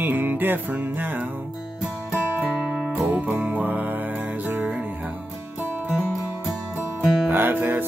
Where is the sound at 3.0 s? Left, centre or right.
Right.